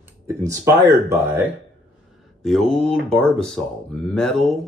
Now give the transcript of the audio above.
Inspired by the old Barbasol metal.